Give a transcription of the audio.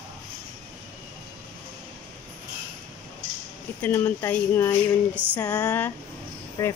Ito naman tayo ngayon sa